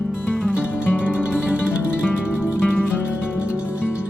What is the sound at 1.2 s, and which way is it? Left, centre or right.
Music, right.